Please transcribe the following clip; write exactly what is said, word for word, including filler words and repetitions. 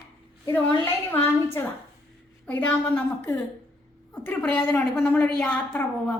ഇത് ഓൺലൈനിൽ വാങ്ങിച്ചതാണ്. അപ്പോൾ ഇതാകുമ്പോൾ നമുക്ക് ഒത്തിരി പ്രയോജനമാണ്. ഇപ്പം നമ്മളൊരു യാത്ര പോവാം.